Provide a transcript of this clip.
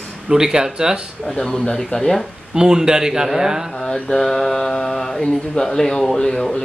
Ludi Kelces, Ada Mundari Karya. Mundari Karya. Ya, ada ini juga Leo.